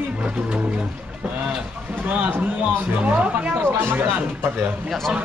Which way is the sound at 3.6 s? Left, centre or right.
Right.